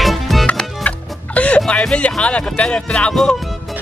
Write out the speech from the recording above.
وعامل لي حالك بتعرف تلعبه؟